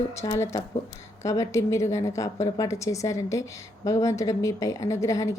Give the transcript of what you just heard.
చాలా తప్పు. కాబట్టి మీరు గనక ఆ పొరపాటు చేశారంటే భగవంతుడు మీపై అనుగ్రహానికి.